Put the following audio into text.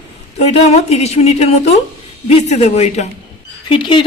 তো এটা আমার 30 মিনিটের মতো ভিজতে দেবো। এটা ফিটকিরিটা।